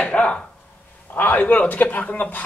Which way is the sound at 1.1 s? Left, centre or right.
Left.